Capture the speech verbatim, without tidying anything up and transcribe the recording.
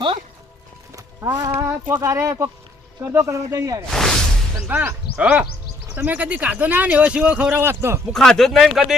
હા હા કોક આરે કોક કરદો કરવા જઈએ યાર. તનભા. હા. તમે કદી ખાધો ના ને એવો શીવો ખવડાવવા તો? હું ખાધો જ નહીં કદી.